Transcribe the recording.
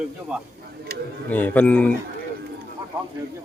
นี่เพิ่น